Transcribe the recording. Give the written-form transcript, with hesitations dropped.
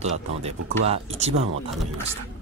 だったので、僕は1番を頼みました。